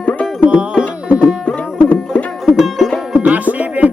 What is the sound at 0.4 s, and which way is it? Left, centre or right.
Music, right.